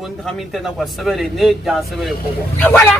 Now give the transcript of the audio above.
Hami tɛ n na quoi, sɛbɛ de ne ye jan sɛbɛ de kɔ quoi. Voilà.